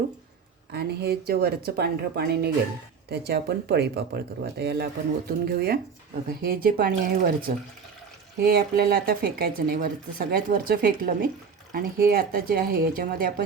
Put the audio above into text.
आणि हे जे वरचं पांढरं पाणी निघेल त्याचे आपण पळी पापड करू. आता याला आपण ओतून घेऊया. बघा, हे जे पाणी आहे वरचं हे आपल्याला आता फेकायचं नाही. वरचं सगळ्यात वरचं फेकलं मी. आणि हे आता जे आहे याच्यामध्ये आपण